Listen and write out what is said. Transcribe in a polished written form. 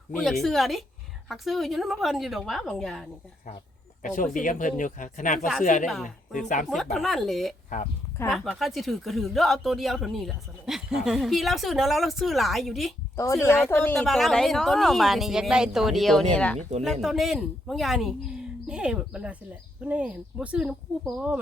กูอยากเสื้อดิหักซื้ออยู่นำเพิ่นอยู่ดอกว่าบางอย่างนี่จ้ะ ครับก็โชคดีกับเพิ่นอยู่ครับขนาดบ่เสื้อได้เนี่ยถือ30 หมดบาท เท่านั้นแหละ ครับ ค่ะ นะว่าเขาสิถือก็ถือเด้อเอาตัวเดียวเท่านี้แหละสนุก ครับ พี่เราซื้อนะเราซื้อหลายอยู่ดิ ตัวเดียวเท่านี้ตัวใดเนาะบาดนี้อยากได้ตัวเดียวนี่ล่ะ มีตัวเน้น แล้วตัวเน้นบางอย่างนี่แน่มันน่าสิแหละบ่แน่บ่ซื้อน้ำคู่บ่